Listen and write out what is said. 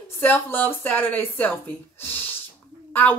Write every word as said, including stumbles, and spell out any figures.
Self-Love Saturday selfie. I